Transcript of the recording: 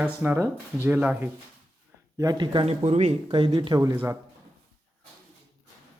असणारं जेल आहे. या ठिकाणी पूर्वी कैदी ठेवले जात.